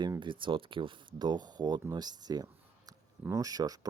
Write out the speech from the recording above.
7% доходності. Ну що ж,